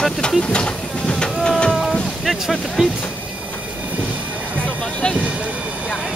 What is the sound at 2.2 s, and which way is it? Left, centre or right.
Speech, centre.